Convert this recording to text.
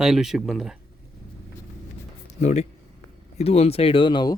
Soil ವಿಷಯಕ್ಕೆ ಬಂದರೆ ನೋಡಿ, ಇದು ಒಂದು ಸೈಡು ನಾವು.